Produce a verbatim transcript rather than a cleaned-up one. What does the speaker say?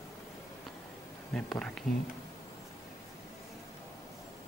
También por aquí.